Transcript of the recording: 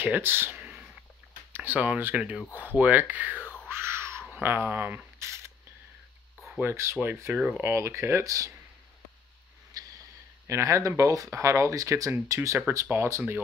Kits. So I'm just going to do a quick swipe through of all the kits. And I had them both, had all these kits in two separate spots in the